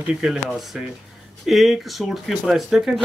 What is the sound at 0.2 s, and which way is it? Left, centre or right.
Speech, centre.